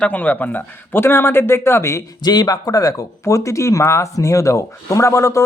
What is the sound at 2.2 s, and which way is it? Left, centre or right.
Speech, left.